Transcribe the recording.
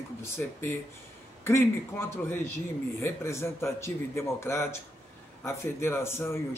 Do CP, crime contra o regime representativo e democrático, a federação e o